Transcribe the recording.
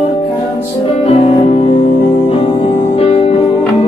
Selalu.